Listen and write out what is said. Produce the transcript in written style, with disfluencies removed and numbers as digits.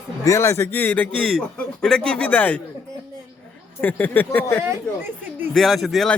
দিয়ে লাইছে কি? এটা কি? এটা কি বিদায়? দিয়ে লাইছে, দিয়ে লাইছে।